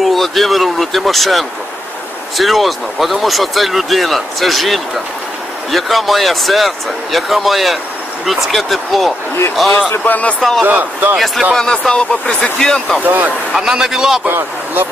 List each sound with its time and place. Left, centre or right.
0.0 s speech: centre
9.8 s a man's voice: left
10.6 s speech: right
11.1 s speech: centre
11.5 s speech: centre
13.0 s speech: right
13.5 s a man's voice: centre
14.2 s speech: right